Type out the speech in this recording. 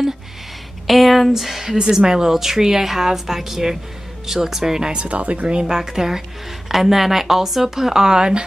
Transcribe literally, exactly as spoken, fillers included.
And this is my little tree I have back here, which looks very nice with all the green back there. And then I also put on